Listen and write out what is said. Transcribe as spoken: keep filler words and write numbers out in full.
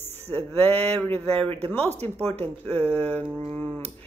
Very, very, the most important um,